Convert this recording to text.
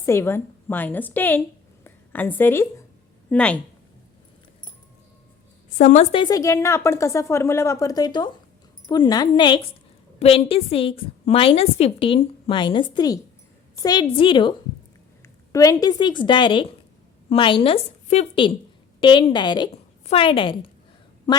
7 minus 10. Answer is 9. समजतंय सगळ्यांना आपण कसा फॉर्म्युला वापरतोय तो? पुन्हा next, 26 minus 15 minus 3. Set 0, 26 direct, minus 15, 10 direct, 5 direct.